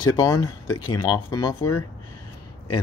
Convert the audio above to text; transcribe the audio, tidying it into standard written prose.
Tip-on that came off the muffler, and